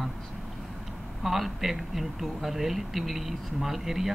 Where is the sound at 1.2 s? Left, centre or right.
Centre.